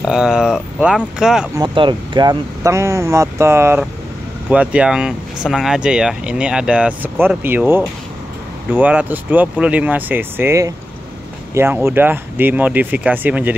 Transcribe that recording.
Langka, motor ganteng, motor buat yang senang aja ya. Ini ada Scorpio 225 cc yang udah dimodifikasi menjadi